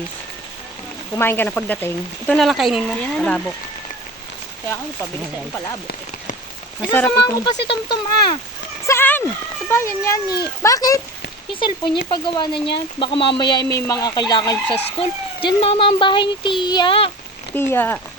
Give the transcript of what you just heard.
Kumain ka na pagdating. Ito na lang kainin mo. Yan na lang. Palabok. Kaya ako napabilis na yung palabok eh. Isasamahan Masarap ito. ko pa si Tomtom ah. Saan? Sa bayan yan eh. Bakit? Yung cellphone niya, paggawa na niya. Baka mamaya ay may mga kailangan sa school. Diyan mama ang bahay ni Tia. Tiya.